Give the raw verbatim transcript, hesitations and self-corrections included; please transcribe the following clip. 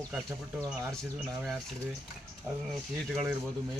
ಕಷ್ಟಪಟ್ಟು ಆರಿಸಿದ್ವಿ, ನಾವೇ ಆರಿಸಿದ್ವಿ. ಅದನ್ನು ಸೀಟ್ಗಳು ಇರ್ಬೋದು.